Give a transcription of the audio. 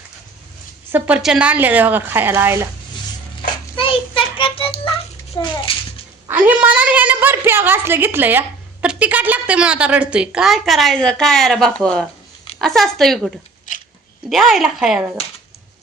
सफरचंद आणले बघा खायला आईला. आणि हे मनाने ह्याने बर्फी अगं असलं घेतलं या तर तिखट लागतंय म्हणून आता रडतोय. काय करायचं काय अरे बाप, असं असतं कुठं. द्या आईला खायला.